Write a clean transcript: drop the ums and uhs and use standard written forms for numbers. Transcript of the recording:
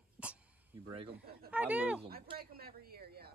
You break them? I do. I lose them. I break them every year, yeah.